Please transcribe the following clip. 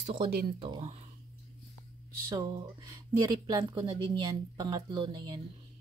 Gusto ko din to. So, nireplant ko na din yan. Pangatlo na yan.